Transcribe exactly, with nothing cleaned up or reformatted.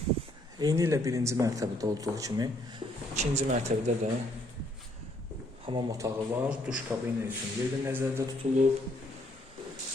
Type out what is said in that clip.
Eyni ilə birinci mərtəbədə olduğu kimi ikinci mərtəbədə də hamam otağı var. Duş kabini üçün yer də nəzərdə tutulub.